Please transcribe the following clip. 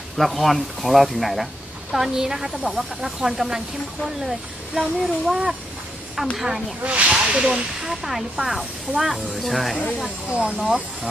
ละครของเราถึงไหนแล้ว ตอนนี้นะคะจะบอกว่าละครกำลังเข้มข้นเลย เราไม่รู้ว่า อัมพาเนี่ยจะโดนฆ่าตายหรือเปล่า เพราะว่าโดนเชือกรัดคอเนาะ